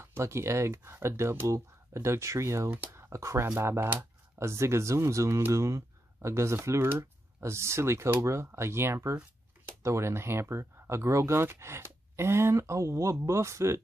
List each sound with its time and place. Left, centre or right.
0.0 s speech: right